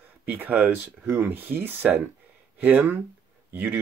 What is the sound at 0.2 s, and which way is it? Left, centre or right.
Speech, right.